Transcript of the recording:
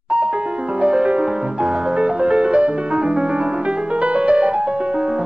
(no speech)